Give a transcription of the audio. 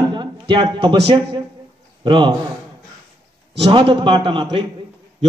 त्याग, तपस्या र शहादतबाट मात्रै।